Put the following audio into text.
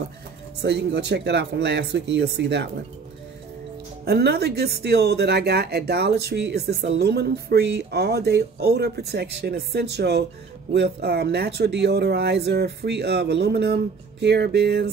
So you can go check that out from last week and you'll see that one. Another good steal that I got at Dollar Tree is this aluminum-free all-day odor protection essential with natural deodorizer, free of aluminum, parabens,